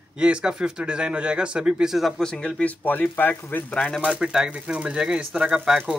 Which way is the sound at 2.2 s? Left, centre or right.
Centre.